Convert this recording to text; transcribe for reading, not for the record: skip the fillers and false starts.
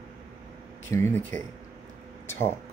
Communicate. Talk.